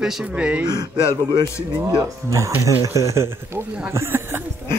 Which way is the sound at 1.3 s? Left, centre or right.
Right.